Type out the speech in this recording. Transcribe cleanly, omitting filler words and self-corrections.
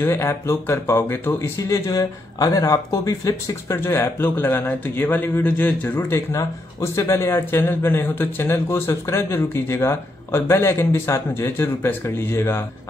जो है app lock कर पाओगे। तो इसीलिए जो है अगर आपको भी फ्लिप 6 पर जो है ऐप लॉक लगाना है तो ये वाली वीडियो जो है जरूर देखना। उससे पहले यार चैनल पर नए हो तो चैनल को सब्सक्राइब जरूर कीजिएगा और बेल आइकन भी साथ में जो है जरूर प्रेस कर लीजिएगा।